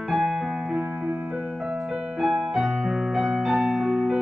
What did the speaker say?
(no speech)